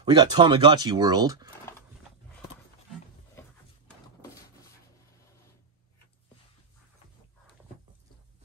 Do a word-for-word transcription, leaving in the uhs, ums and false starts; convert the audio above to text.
We got Tamagotchi World.